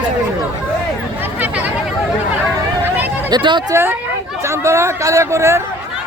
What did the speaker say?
এটা হচ্ছে চান্দরা কালিয়াকৈরের।